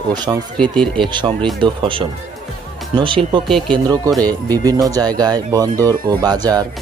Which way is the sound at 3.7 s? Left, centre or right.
Centre.